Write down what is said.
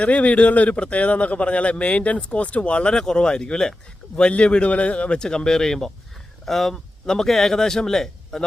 ചെറിയ വീടുകളുടെ ഒരു പ്രത്യേകത എന്നൊക്കെ പറഞ്ഞാൽ മെയിന്റനൻസ് കോസ്റ്റ് വളരെ കുറവായിരിക്കും അല്ലേ, വലിയ വീടുകളെ വെച്ച് കമ്പയർ ചെയ്യുമ്പോൾ. നമുക്ക് ഏകദേശം അല്ലേ,